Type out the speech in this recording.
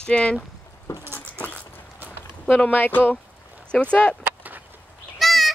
Jen. Little Michael. Say what's up.